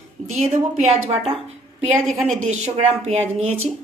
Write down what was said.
দিয়ে দেবো পেঁয়াজ বাটা। পেঁয়াজ এখানে 150 গ্রাম পেঁয়াজ নিয়েছি।